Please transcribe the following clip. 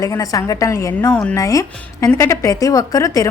జరిగిన సంఘటనలు ఎన్నో ఉన్నాయి. ఎందుకంటే ప్రతి ఒక్కరూ.